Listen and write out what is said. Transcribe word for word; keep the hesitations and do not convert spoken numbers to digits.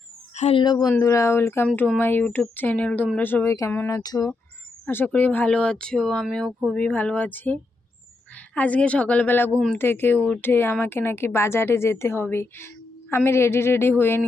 Hello বন্ধুরা, welcome to my YouTube channel. তোমরা সবাই কেমন আছো? আশা করি ভালো আছো। আমিও খুবই ভালো আছি। আজকে সকালবেলা ঘুম থেকে উঠে আমাকে নাকি বাজারে যেতে হবে। আমি রেডি রেডি হয়ে।